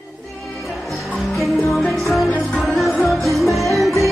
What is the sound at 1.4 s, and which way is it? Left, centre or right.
Music, centre.